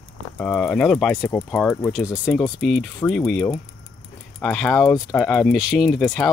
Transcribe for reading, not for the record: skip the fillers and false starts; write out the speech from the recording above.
Another bicycle part, which is a single speed freewheel. I machined this